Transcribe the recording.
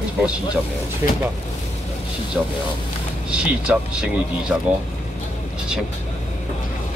一包40尔。 1000吧。 40尔，40乘以25，1000。